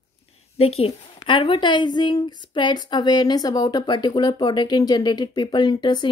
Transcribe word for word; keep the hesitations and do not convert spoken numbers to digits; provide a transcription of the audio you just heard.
देखिए, advertising spreads awareness about a particular product and generated people interest.